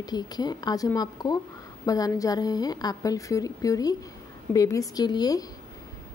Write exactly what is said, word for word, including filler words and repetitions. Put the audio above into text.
ठीक है। आज हम आपको बताने जा रहे हैं Apple puree puree babies के लिए।